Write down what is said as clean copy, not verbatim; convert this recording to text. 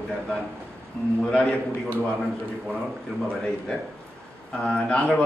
தான் முதலாளியை கூட்டிக் கொண்டு வாங்கன்னு சொல்லி போனவர் திரும்ப வர இல்லை. நாங்கள்.